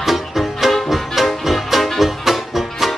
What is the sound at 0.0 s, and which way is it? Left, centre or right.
Music, centre.